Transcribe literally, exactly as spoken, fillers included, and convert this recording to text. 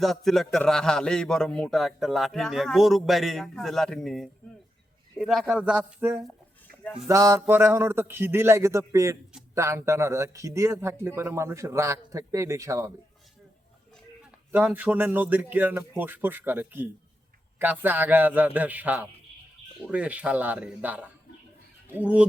যাচ্ছিল একটা রাহাল, এই বড় মোটা একটা লাঠি নিয়ে, গরু বাইরে যে লাঠি নিয়ে এই রাখাল যাচ্ছে। যাওয়ার পরে এখন ওর তো খিদে লাগে, তো পেট টান টান আর খিদে থাকলে পরে মানুষের রাগ থাকবে, এটাই স্বাভাবিক। তখন শোনে নদীর কিনারে ফোঁস ফোঁস করে, কি কাছে আগায় যা দেখ সাপ। ওরে শালা রে, দাঁড়া পুরো।